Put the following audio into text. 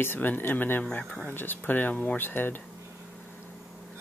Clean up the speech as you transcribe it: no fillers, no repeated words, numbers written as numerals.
Piece of an M&M wrapper. I just put it on War's head.